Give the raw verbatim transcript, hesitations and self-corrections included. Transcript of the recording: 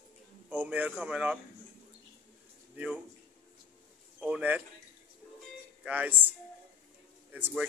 O-Mail coming up. New O-Net. Guys, it's working.